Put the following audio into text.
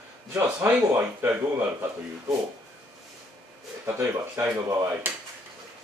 じゃあ最後は一体どうなるかというと、例えば気体の場合。